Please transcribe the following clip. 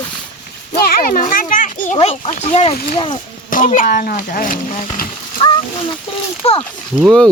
Wow.